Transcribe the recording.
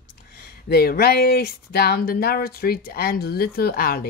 They raced down the narrow street and little alley.